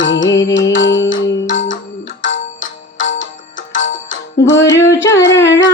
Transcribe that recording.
रे. गुरुचरणा.